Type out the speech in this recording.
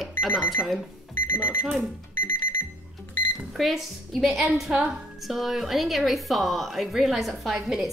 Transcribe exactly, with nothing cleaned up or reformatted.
I'm out of time. I'm out of time. Chris, you may enter. So I didn't get very far. I realised at five minutes.